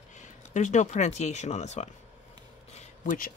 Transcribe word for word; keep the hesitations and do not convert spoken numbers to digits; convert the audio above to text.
There's no pronunciation on this one, which